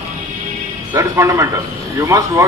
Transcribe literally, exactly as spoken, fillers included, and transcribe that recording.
That is fundamental. You must work.